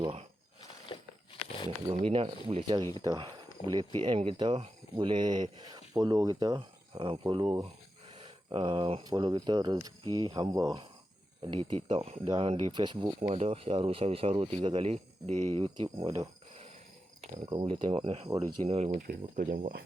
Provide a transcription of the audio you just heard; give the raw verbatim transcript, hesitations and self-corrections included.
Ni, berminat boleh cari kita, boleh P M kita, boleh follow kita, uh, follow uh, follow kita Rezeki Hamba di TikTok dan di Facebook pun ada, Syahrul Syahrul Syahrul tiga kali, di YouTube pun ada. Uh, kau boleh tengok ni original lemon bekal jambak.